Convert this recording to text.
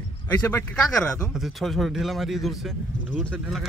ऐसे बैठ के क्या कर रहा है तुम? अच्छा, छोटा छोटा ढेला मारिए दूर से। दूर से ढेला।